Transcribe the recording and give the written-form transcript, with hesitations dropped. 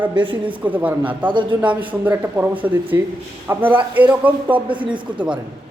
Basin use করতে পারেন না, তাদের জন্য আমি সুন্দর একটা পরামর্শ দিচ্ছি। আপনারা এরকম top basin use করতে পারেন।